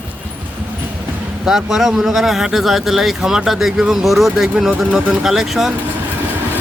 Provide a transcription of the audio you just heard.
তারপরেও মনে করেন হাটে যাইতে লাগে খামারটা দেখবি এবং গরুও দেখবি, নতুন নতুন কালেকশন।